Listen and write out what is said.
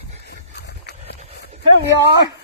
Here we are.